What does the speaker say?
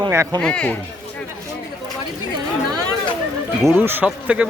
এখনও করি। গুরুর সব থেকে।